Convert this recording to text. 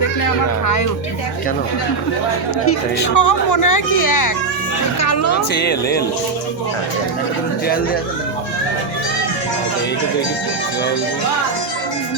দেখলে আমার হাই ওঠে। কেন? সব মনে হয় কি এক কালো। আচ্ছা, এল এল। ট্রায়াল দিয়ে। আচ্ছা, এইটা দেখি।